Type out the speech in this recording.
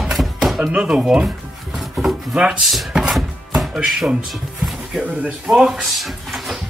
Another one. That's a shunt. Get rid of this box.